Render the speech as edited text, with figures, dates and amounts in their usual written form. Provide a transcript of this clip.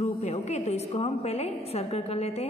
है। ओके, तो इसको हम पहले सर्कल कर लेते हैं।